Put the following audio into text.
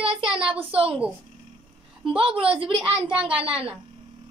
Basyaanabusongo. Mbobulozi buli antanganana.